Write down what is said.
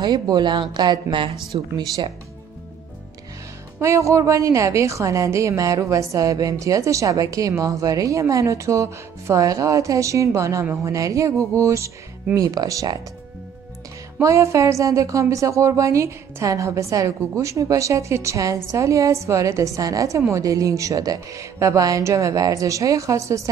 های بلند قد محسوب می‌شه. مایا قربانی نوه خواننده معروف و صاحب امتیاز شبکه ماهواره من و تو فائقه آتشین با نام هنری گوگوش می باشد. مایا فرزند کامبیز قربانی تنها پسر گوگوش می باشد که چند سالی است وارد صنعت مدلینگ شده و با انجام ورزش های خاص و.